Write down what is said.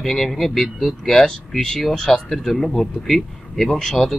ভেঙে ভেঙে বিদ্যুৎ, গ্যাস, কৃষি ও স্বাস্থ্যের জন্য ভর্তুকি এবং সহযোগিতা।